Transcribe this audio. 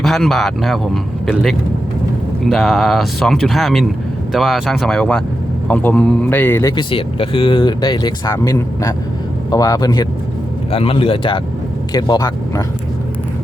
พันบาทนะครับผมเป็นเหล็ก 2.5 มิล แต่ว่าช่างสมัยบอกว่าของผมได้เหล็กพิเศษก็คือได้เหล็ก 3 มิลนะฮะเพราะว่าเพิ่นเฮ็ด อันมันเหลือจากเขตบ่อพักนะ